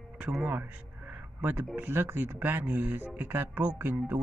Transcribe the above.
to Mars. But luckily, the bad news is it got broken.